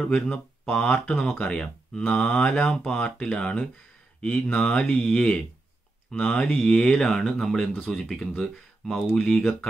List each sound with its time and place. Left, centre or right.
0.0 s speech: centre
7.1 s speech: centre